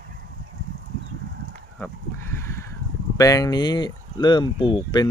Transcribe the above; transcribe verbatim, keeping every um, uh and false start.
ครับ แปลงนี้เริ่มปลูกเป็น